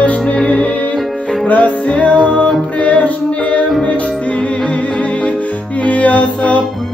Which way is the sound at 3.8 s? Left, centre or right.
Left.